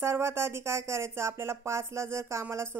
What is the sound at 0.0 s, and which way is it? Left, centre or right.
Speech, right.